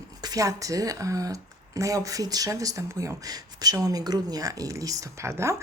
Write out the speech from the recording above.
Kwiaty najobfitsze występują w przełomie grudnia i listopada.